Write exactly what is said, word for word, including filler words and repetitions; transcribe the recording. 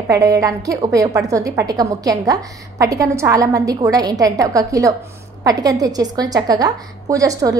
పడేయడానికి ఉపయోగపడుతుంది పటిక. ముఖ్యంగా పటికను చాలామంది కూడా ఏంటంటే ఒక కిలో పటికను తెచ్చేసుకొని చక్కగా పూజ స్టోర్లో.